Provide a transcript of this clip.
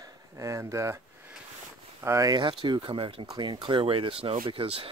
And I have to come out and clear away the snow because